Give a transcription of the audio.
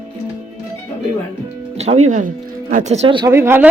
সবই ভালো। সবই ভালো। আচ্ছা চল, সবই ভালো।